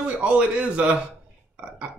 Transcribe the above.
Really all it is.